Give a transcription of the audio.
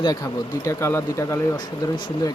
দেখাবো দুইটা কালারই অসাধারণ সুন্দর।